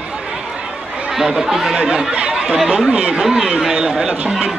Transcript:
Rồi tập trung ra đây nha. Còn bốn người này là phải là thông minh.